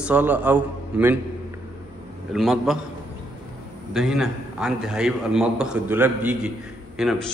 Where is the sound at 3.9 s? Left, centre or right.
Centre.